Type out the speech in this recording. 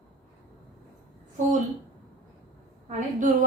फूल आणि दुर्वा.